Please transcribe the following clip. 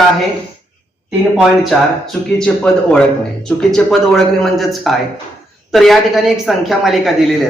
आहे 3.4, चुकीचे पद ओळखणे. चुकीचे पद ओळखणे म्हणजेच काय? तर या ठिकाणी एक संख्या मालिका दिलेली आहे.